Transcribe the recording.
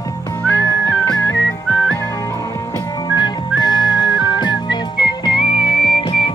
(no speech)